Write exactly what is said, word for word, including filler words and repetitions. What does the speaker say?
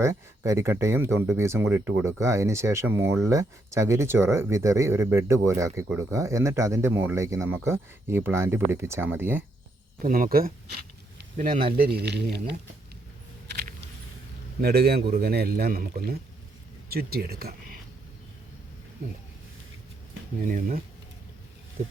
കരിക്കട്ടയും തൊണ്ട് പീസും കൂടി ഇട്ട് കൊടുക്കുക. അതിന് ശേഷം മുകളിൽ ചകിരിച്ചോറ് വിതറി ഒരു ബെഡ് പോലെ ആക്കി കൊടുക്കുക. എന്നിട്ട് അതിന്റെ മുകളിലേക്ക് നമുക്ക് ഈ പ്ലാന്റ് പിടിപ്പിച്ചാൽ മതിയേ. അപ്പം നമുക്ക് ഇതിനെ നല്ല രീതിയിൽ ഇനി ഒന്ന് നെടുകയും കുറുകനെ എല്ലാം നമുക്കൊന്ന് ചുറ്റിയെടുക്കാം. ഇങ്ങനെയൊന്ന്.